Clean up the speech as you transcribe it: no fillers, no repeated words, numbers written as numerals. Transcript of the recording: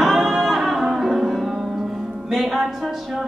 May I touch your